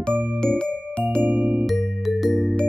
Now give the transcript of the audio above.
(no speech)